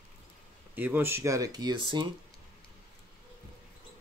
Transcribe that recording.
E vão chegar aqui assim.